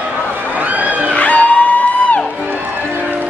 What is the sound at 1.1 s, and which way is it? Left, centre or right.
Music, left.